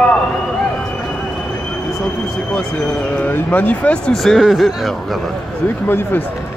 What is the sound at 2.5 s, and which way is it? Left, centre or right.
Speech, centre.